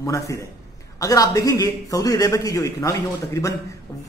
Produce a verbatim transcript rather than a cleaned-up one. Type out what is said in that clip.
मुनहसिर है। अगर आप देखेंगे, सऊदी अरेबिया की जो इकनॉमी है, वो तकरीबन।